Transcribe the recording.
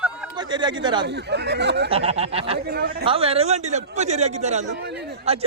ഇപ്പൊ ശരിയാക്കി തരാന്ന്. ആ വരവ് കണ്ടില്ല, ഇപ്പൊ ശരിയാക്കി തരാന്ന്. ആ.